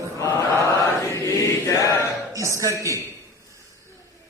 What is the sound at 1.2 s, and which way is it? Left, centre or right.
Choir, left.